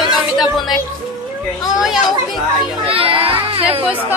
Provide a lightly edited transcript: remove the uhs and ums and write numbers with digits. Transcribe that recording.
O nome da bonequinha. Olha o biquinho. Depois.